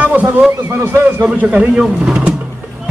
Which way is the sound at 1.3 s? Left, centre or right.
Centre.